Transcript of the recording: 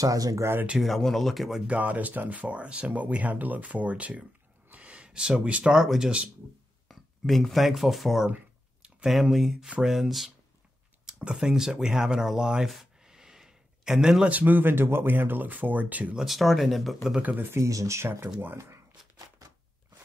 In gratitude, I want to look at what God has done for us and what we have to look forward to. So we start with just being thankful for family, friends, the things that we have in our life. And then let's move into what we have to look forward to. Let's start in the book of Ephesians chapter 1.